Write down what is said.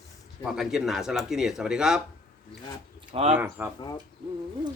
พบกันคลิปหน้าสำหรับคลิปนี้สวัสดีครับ ครับ ครับ ครับ ครับ